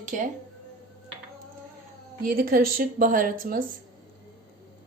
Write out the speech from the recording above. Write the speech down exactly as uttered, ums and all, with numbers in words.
Sirke, yedi karışık baharatımız.